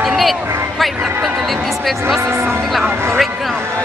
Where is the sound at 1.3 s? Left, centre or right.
Centre.